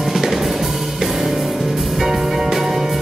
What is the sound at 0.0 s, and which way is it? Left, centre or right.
Music, centre.